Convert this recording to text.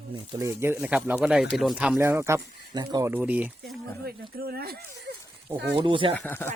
นี่ตัวเลขเยอะนะครับ เราก็ได้ไปโดนทำแล้วนะครับนะก็ดูดี โอ้โหดูสิ